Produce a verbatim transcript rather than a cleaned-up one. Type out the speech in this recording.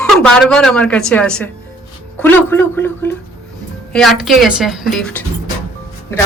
বারবার আমার কাছে আসে। খুলো খুলো খুলো খুলো, এই আটকে গেছে লিফট।